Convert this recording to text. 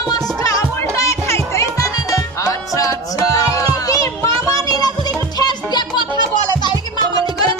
মাছটা উল্টায় খাইতেই জানে না। আচ্ছা আচ্ছা। তাইলে কি মামানিরা যদি একটু ঠেস দিয়ে কথা বলে, তাইলে কি মামানি করে?